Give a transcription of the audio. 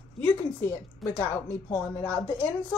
You can see it without me pulling it out. The insole